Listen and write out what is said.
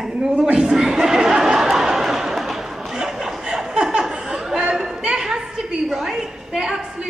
All the way through. There has to be, right? There absolutely.